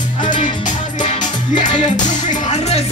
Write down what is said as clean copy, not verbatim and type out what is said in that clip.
يحيى توفيق.